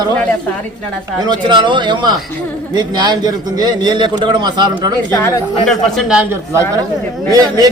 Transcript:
నేను వచ్చినాను. ఏమ్మా, మీకు న్యాయం జరుగుతుంది. నేను లేకుంటే కూడా మా సార్ ఉంటాడు. మీకు 100% న్యాయం జరుగుతుంది. అయిపోయినా? మీ